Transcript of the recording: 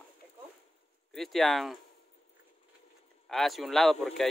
Cristian, hacia un lado porque